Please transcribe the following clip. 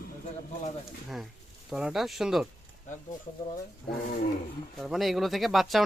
দেখেন তলা দেখেন। হ্যাঁ, তলাটা সুন্দর। একদম সুন্দর মানে। তার মানে এগুলো থেকে বাচ্চা।